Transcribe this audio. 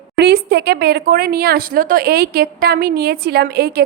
Fridge থেকে বের করে নিয়ে আসলো। তো এই কেকটা আমি নিয়েছিলাম। এই কেক।